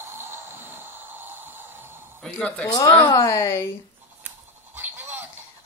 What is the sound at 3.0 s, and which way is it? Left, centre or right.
Speech, left.